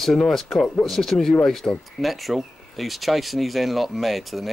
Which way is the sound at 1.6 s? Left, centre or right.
Left.